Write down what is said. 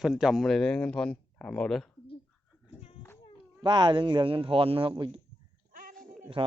เพิ่นจำอะไรเลยเงินทอนถามเอาเด้อ ป้าเหลืองเหลืองเงินทอนนะครับเมื่อกี้ ครับ